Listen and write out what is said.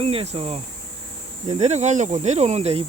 정리해서 이제 내려가려고 내려오는데 이.